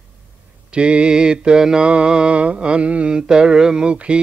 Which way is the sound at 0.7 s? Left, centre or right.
Right.